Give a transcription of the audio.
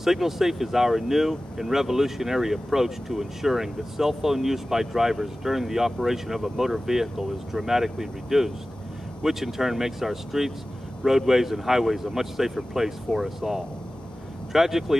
SignalSafe is our new and revolutionary approach to ensuring that cell phone use by drivers during the operation of a motor vehicle is dramatically reduced, which in turn makes our streets, roadways, and highways a much safer place for us all. Tragically,